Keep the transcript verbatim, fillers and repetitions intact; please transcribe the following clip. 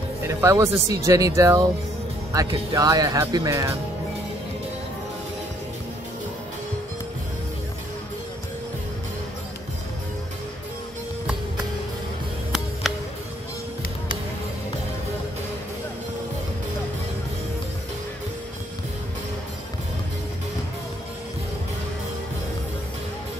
And if I was to see Jenny Dell, I could die a happy man.